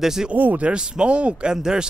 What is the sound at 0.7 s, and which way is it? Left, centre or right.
Speech, centre.